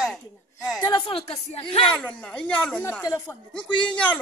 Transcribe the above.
Téléphone kasiya. I ɲa lɔn na, i ɲa lɔn na. N na téléphone. N kui i ɲa lɔn.